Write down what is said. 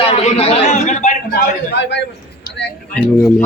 এবং আমরা।